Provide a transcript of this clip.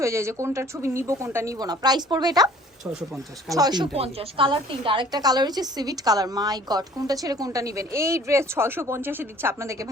হয়ে যায় যে কোনটার ছবি নিব, কোনটা নিব না। প্রাইস পড়বে এটা 650। 650। কালার তিনটা। আরেকটা কালার হচ্ছে সিভিট কালার। মাই গড, কোনটা ছেড়ে কোনটা নিবেন? এই ড্রেস 650-এ দিচ্ছে আপনাদেরকে।